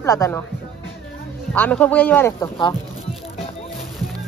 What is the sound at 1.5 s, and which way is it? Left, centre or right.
Speech, centre.